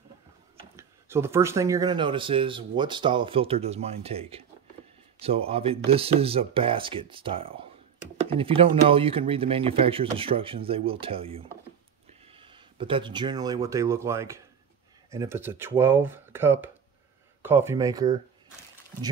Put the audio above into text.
So the first thing you're going to notice is what style of filter does mine take? So this is a basket style. And if you don't know, you can read the manufacturer's instructions. They will tell you. But that's generally what they look like. And if it's a 12 cup coffee maker,